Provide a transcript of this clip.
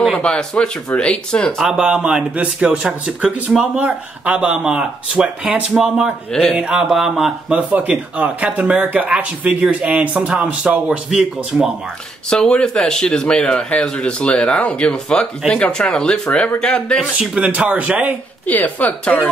Want to buy a sweatshirt for 8 cents. I buy my Nabisco chocolate chip cookies from Walmart. I buy my sweatpants from Walmart. Yeah. And I buy my motherfucking Captain America action figures and sometimes Star Wars vehicles from Walmart. So what if that shit is made out of hazardous lead? I don't give a fuck. You think I'm trying to live forever? God damn it. It's cheaper than Target. Yeah, fuck Target.